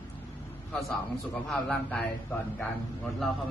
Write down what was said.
ข้อ 2 สุขภาพร่างกายก่อนการงดเหล้าเข้า